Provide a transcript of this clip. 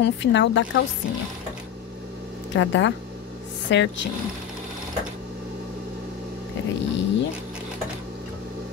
O final da calcinha, pra dar certinho. Peraí.